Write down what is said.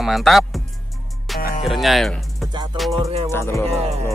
Mantap. Akhirnya ya. Pecah telur ya. Pecah telur.